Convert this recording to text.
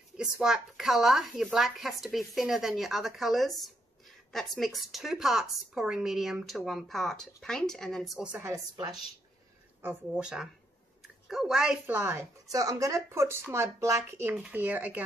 Your swipe colour, your black has to be thinner than your other colours. That's mixed 2 parts pouring medium to 1 part paint, and then it's also had a splash of water. Go away, fly. So I'm going to put my black in here again.